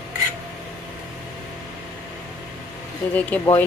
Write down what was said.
ये देखिए बॉईल।